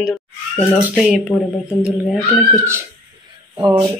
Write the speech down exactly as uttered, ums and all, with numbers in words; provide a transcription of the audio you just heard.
तो दोस्तों ये पूरे बर्तन धुल गए अपने कुछ, और।